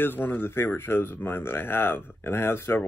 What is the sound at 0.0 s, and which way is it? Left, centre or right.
Speech, left.